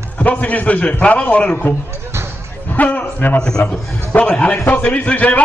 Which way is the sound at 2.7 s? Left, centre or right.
Left.